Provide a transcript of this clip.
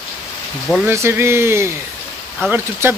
बोलने से भी अगर चुपचाप।